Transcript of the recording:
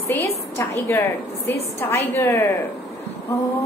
This is tiger. This is tiger. Oh.